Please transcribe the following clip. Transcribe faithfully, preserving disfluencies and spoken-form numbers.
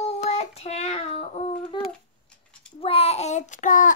A town where it's got.